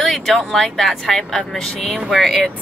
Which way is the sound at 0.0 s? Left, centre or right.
Centre.